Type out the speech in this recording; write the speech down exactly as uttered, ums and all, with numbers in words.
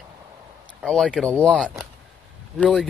I like it a lot. Really.